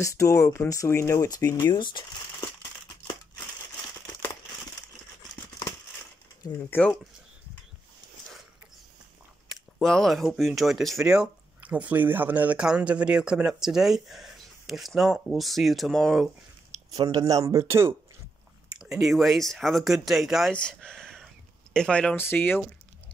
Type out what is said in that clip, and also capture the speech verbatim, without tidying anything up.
This door open so we know it's been used. There we go. Well, I hope you enjoyed this video. Hopefully we have another calendar video coming up today. If not, we'll see you tomorrow from the number two. Anyways, have a good day, guys. If I don't see you,